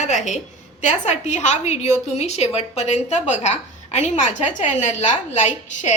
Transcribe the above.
आहे. त्यासाठी हा व्हिडिओ तुम्ही शेवटपर्यंत बघा आणि माझ्या चॅनलला लाईक, शेअर.